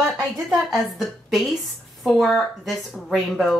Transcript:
But I did that as the base for this rainbow